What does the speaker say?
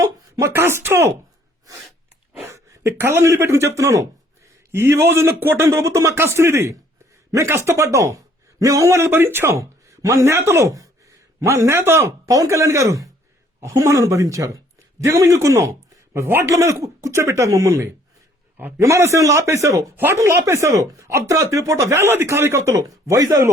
మా కష్టం. నీ కళ్ళ నిలబెట్టుకుని చెప్తున్నాను, ఈ రోజున్న కూటమి ప్రభుత్వం మా కష్టం ఇది. మేము కష్టపడ్డాం, మేము అవమానాలు భరించాం. మా నేత పవన్ కళ్యాణ్ గారు అవమానాలు భరించారు, దిగమింగుకున్నాం. రోడ్ల మీద కూర్చోబెట్టారు మమ్మల్ని, విమానాశ్రయంలో ఆపేశారు, హోటల్లో ఆపేశారు. అర్ధరాత్రి పూట వేలాది కార్యకర్తలు వైజాగ్లో.